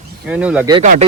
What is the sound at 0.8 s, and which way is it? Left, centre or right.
Speech, centre.